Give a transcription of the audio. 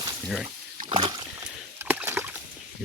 You're right.